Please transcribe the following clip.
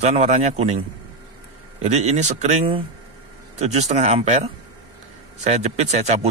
Kebetulan warnanya kuning. Jadi ini sekring 7,5 ampere. Saya jepit, saya cabut.